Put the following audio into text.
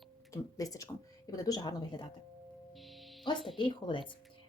Таким листячком. І буде дуже гарно виглядати. Ось такий холодець.